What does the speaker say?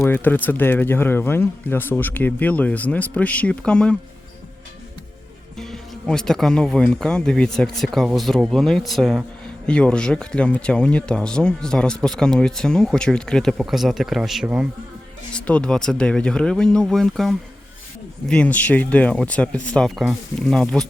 39 гривень для сушки білизни з прищіпками. Ось така новинка. Дивіться, як цікаво зроблений. Це йоржик для миття унітазу. Зараз просканую ціну, хочу відкрити, показати краще вам. 129 гривень новинка. Він ще йде, оця підставка на.